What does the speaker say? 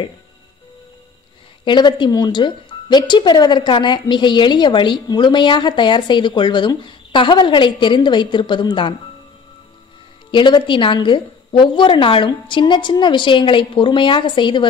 73. வெற்றி பெறுவதற்கான மிக எளிய வழி முழுமையாக தயார் செய்து கொள்வதும் தகவல்களை தெரிந்து வைத்திருப்பதும் தான். 74. ஒவ்வொரு நாளும் சின்ன சின்ன விஷயங்களை பொறுமையாக செய்து